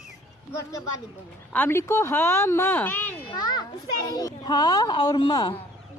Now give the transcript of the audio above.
अब लिखो ह म, ह और म।